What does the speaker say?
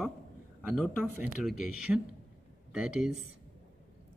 A note of interrogation, that is.